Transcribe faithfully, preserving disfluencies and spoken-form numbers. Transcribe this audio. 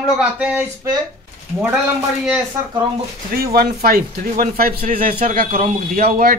हम लोग आते हैं इस पे। मॉडल नंबर ये है sir Chromebook three one five three one five series Acer का क्रोमबुक दिया हुआ है।